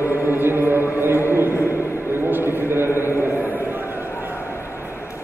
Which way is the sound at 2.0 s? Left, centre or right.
Right.